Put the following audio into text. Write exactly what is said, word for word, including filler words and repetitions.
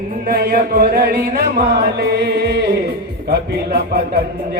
ನಿನ್ನಯ ಕೊರಳಿನ ಮಾಲೆ ಕಪಿಲ ಪತಂಜ.